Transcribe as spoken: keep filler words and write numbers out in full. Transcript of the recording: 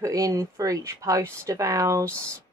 Put in for each post of ours.